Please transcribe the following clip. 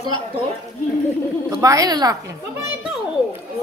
Babae, lalaki? Babae to.